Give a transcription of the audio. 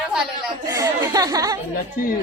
ভালো লাগছে। যাচ্ছি।